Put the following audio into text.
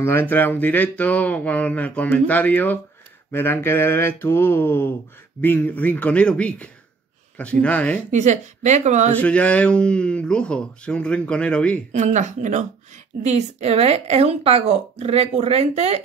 Cuando entres a un directo, con el comentario, verán que eres tú rinconero Big. Casi nada, ¿eh? Dice, ve como... Eso ya es un lujo, ser un rinconero Big. No, no. Dice, ve, es un pago recurrente.